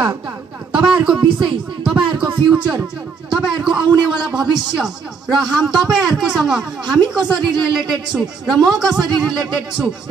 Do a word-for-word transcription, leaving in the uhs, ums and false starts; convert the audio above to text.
तपाईँहरूको विषय, तपाईँहरूको फ्युचर, तपाईँहरूको आउनेवाला भविष्य र हाम तपाईँहरूकोसँग हामी कसरी रिलेटेड छु र म कसरी रिलेटेड छु।